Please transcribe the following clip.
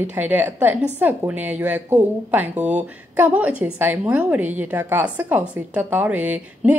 ထိုင်တဲ့အသက်29နှစ်အရွယ်ကိုဦးပိုင်ကိုကံပေါက်အခြေစိုက်မွဲဝတီရေတပ်ကစစ်ကောင်စီတပ်သားတွေနေ